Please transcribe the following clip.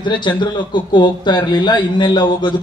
ಚಂದ್ರಲೋಕಕ್ಕೂ ಹೋಗ್ತಾ ಇರಲಿಲ್ಲ, ಇನ್ನೆಲ್ಲ ಹೋಗೋದು.